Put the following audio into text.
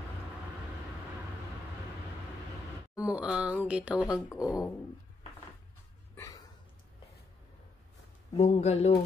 Mo ang gitawag og bungalow.